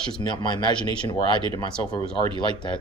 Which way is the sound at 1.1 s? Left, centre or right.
Centre.